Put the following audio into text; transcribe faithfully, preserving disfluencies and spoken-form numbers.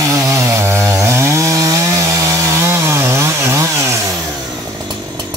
(no speech)